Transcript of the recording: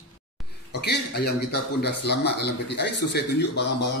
Okey, ayam kita pun dah selamat dalam peti ais. So saya tunjuk barang-barang.